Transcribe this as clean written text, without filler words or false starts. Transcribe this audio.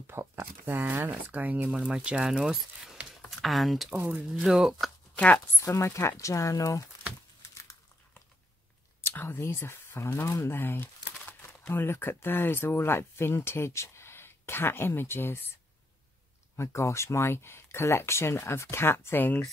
Pop that there. That's going in one of my journals. And oh, look, cats for my cat journal. Oh, these are fun, aren't they? Oh, look at those. They're all like vintage cat images. My gosh, my collection of cat things.